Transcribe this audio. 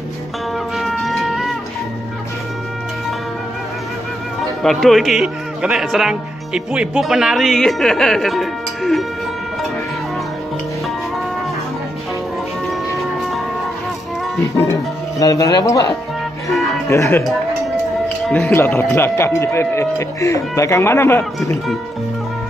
Waduh, iki kena serang ibu-ibu penari. Penari apa, Pak? Ini latar belakang jadi. Belakang mana, Mbak?